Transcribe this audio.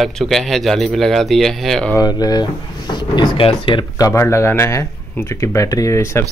लग चुका है, जाली भी लगा दिया है और इसका सिर्फ कवर लगाना है, जो कि बैटरी सब।